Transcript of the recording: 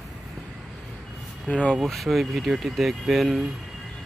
আপনারা অবশ্যই ভিডিওটি দেখবেন।